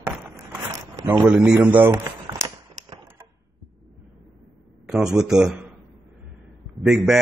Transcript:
Don't really need them though. Comes with the big bag.